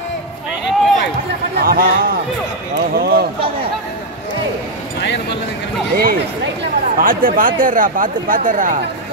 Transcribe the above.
ஆஹா, ஓஹோ, ஏய், பார்த்து பார்த்துடுறா, பார்த்து பார்த்துடுறா.